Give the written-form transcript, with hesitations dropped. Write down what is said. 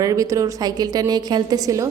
ঘরের ভিতরে ওর সাইকেলটা নিয়ে খেলতেছিল।